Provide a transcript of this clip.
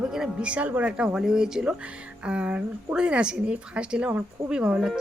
কিনা বিশাল বড় একটা হলে হয়েছিল, আর কোনোদিন আসিনি, এই ফার্স্ট এলাম, আমার খুবই ভালো লাগছে।